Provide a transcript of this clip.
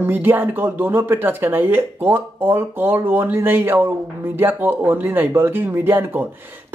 Media and call दोनों पे touch करना है। ये call all call only नहीं और मीडिया को ओनली नहीं, बल्कि media and call.